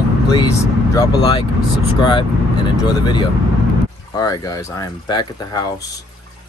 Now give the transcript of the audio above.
Please drop a like, subscribe, and enjoy the video. All right, guys, I am back at the house.